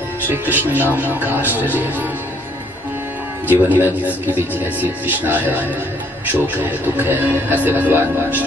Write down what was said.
श्री कृष्ण नाम का आश्रय ले। जीवन में जिसकी भी जैसी तृष्णा है, शोक है, दुख है, ऐसे भगवान।